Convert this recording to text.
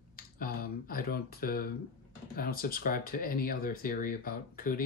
I don't subscribe to any other theory about Cootie.